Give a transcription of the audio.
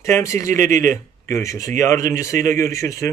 Temsilcileriyle görüşürsün, yardımcısıyla görüşürsün.